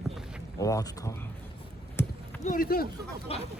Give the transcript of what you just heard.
와, 좋다. 리턴.